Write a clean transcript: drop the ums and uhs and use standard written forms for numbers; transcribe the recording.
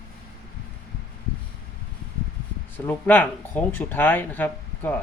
สรุปล่างโค้งสุดท้ายนะครับ ก็